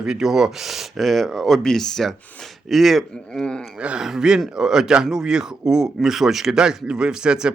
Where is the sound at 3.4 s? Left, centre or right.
Centre.